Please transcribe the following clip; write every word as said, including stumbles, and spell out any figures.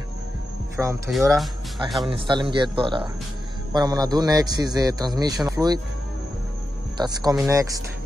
from Toyota. I haven't installed them yet, but uh, what I'm gonna do next is the transmission fluid. That's coming next.